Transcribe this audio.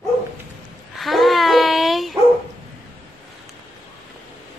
Hi!